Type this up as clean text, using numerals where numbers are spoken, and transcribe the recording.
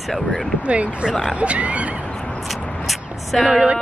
So rude. Thanks for that. So I know, you're like,